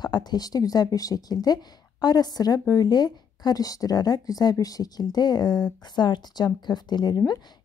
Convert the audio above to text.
Ateşte güzel bir şekilde ara sıra böyle karıştırarak güzel bir şekilde kızartacağım köftelerimi.